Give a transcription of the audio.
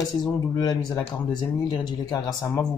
La saison, double la mise à la 42e minute, il réduit l'écart grâce à Mavou.